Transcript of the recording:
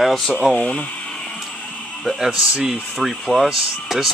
I also own the FC3 Plus. This